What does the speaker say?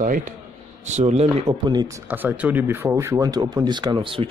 So let me open it. As I told you before, if you want to open this kind of switch